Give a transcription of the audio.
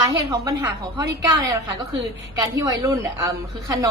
าเหตุของปัญหาของข้อที่ 9 เนี่ยนะคะก็คือการที่วัยรุ่นคึกคะน